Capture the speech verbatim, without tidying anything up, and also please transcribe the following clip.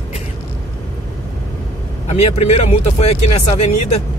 A minha primeira multa foi aqui nessa avenida.